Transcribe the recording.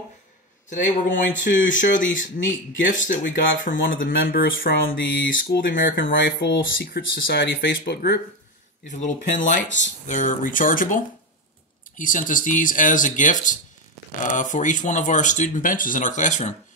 Today we're going to show these neat gifts that we got from one of the members from the School of the American Rifle Secret Society Facebook group. These are little Penlights. They're rechargeable. He sent us these as a gift for each one of our student benches in our classroom.